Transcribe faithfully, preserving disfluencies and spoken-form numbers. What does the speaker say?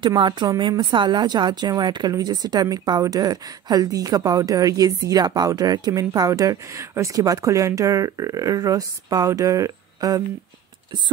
टमाटरों में मसाला जात जो है वो ऐड कर लूँगी, जैसे टर्मरिक पाउडर, हल्दी का पाउडर, ये ज़ीरा पाउडर, क्यूमिन पाउडर और उसके बाद कोरिएंडर रोस पाउडर।